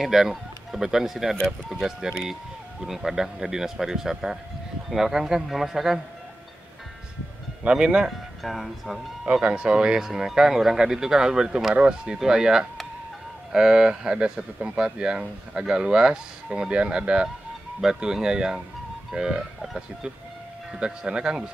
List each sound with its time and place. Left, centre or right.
0.0 s speech: centre
7.6 s speech: centre
8.4 s speech: centre
9.3 s speech: centre
20.8 s speech: centre